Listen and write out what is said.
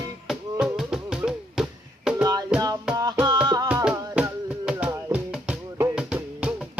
লায়া মাহার আল্লাহ করবে।